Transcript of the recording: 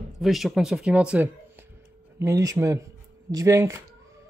W wyjściu końcówki mocy mieliśmy dźwięk.